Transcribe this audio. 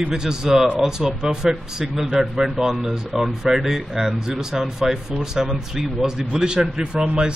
which is also a perfect signal that went on Friday, and 075473 was the bullish entry from my